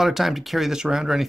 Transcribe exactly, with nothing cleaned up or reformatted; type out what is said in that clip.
Lot of time to carry this around or anything.